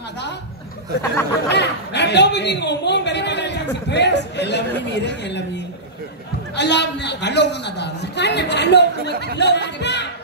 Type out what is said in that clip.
Ada. Nah, coba ini ngomong daripada cang stres. Helm ini miring, helm ini. Helm nih, kalung kan ada. Sekarang kalung, dua kilo. Ada.